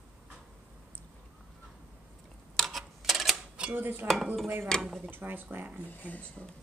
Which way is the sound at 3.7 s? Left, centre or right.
Right.